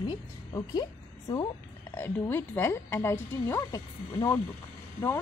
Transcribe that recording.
Okay, so do it well and write it in your text notebook. Don't.